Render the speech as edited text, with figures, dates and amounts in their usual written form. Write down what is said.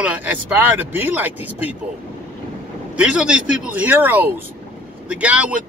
To aspire to be like these people. These are these people's heroes. The guy with